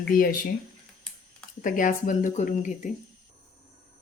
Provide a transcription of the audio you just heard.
अशी. आता गॅस बंद करून घेते.